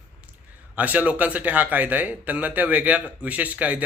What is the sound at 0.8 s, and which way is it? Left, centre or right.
Speech, right.